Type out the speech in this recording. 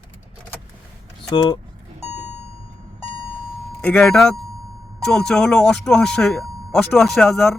So এই গাড়িটা চলছে হলো 88,000।